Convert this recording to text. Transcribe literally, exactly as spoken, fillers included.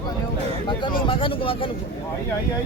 Maka nunggu, maka nunggu, maka nunggu.